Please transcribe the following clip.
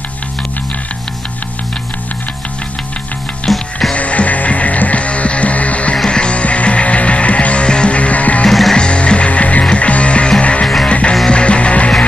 (no speech)